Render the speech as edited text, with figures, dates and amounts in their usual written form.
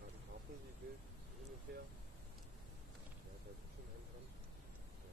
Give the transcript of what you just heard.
Karpfen, die wild hin und her. Der hat halt auch schon einen dran.